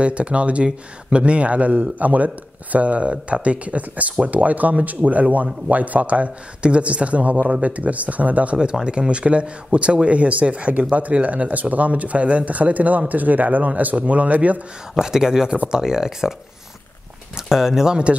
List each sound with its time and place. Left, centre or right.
0.0 s speech: right
8.8 s speech: right
15.0 s speech: centre
17.4 s speech: centre